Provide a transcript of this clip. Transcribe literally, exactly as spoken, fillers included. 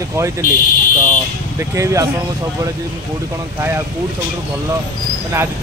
କହିଥିଲି ତ ଦେଖେଇବି ଆପଣଙ୍କୁ ସବୁବେଳେ ଯେ ମୁଁ କେଉଁଠି କ'ଣ ଖାଏ ଆଉ କେଉଁଠି ସବୁଠାରୁ ଭଲ ମାନେ। ଆଜି।